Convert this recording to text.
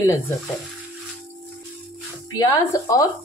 लज्जत है। प्याज और।